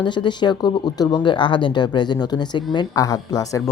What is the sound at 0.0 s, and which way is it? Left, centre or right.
Speech, centre.